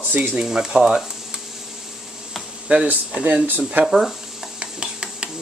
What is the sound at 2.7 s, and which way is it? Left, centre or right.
Speech, right.